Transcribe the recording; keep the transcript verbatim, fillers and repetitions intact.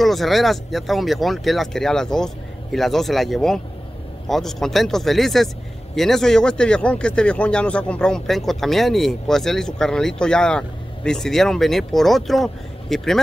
Los Herreras, ya estaba un viejón que él las quería las dos y las dos se las llevó. Nosotros contentos, felices. Y en eso llegó este viejón, que este viejón ya nos ha comprado un penco también. Y pues él y su carnalito ya decidieron venir por otro. Y primero